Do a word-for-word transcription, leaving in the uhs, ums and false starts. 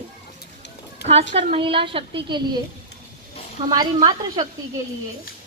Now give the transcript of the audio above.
खासकर महिला शक्ति के लिए, हमारी मातृशक्ति के लिए।